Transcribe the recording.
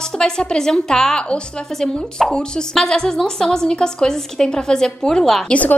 Se tu vai se apresentar ou se tu vai fazer muitos cursos, mas essas não são as únicas coisas que tem pra fazer por lá. Isso que eu